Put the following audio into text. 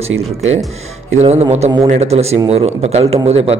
Seal இருக்குது. இதில் வந்து மொத்தம் 3 இடத்துல சிம் வரும். இப்போ கழட்டும் போதே.